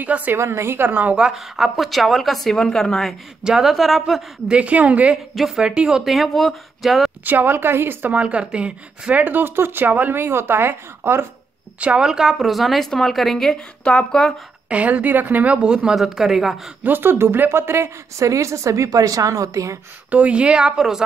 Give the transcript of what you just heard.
का सेवन नहीं करना होगा, आपको चावल का सेवन करना है। ज़्यादातर आप देखे होंगे जो फैटी होते हैं वो ज़्यादा चावल का ही इस्तेमाल करते हैं। फैट दोस्तों चावल में ही होता है और चावल का आप रोज़ाना इस्तेमाल करेंगे तो आपका हेल्दी रखने में बहुत मदद करेगा। दोस्तों दुबले पतले शरीर से सभी परेशान होते हैं, तो ये आप रोज़ाना।